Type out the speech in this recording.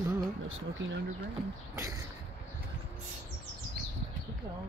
No smoking underground. Look at all.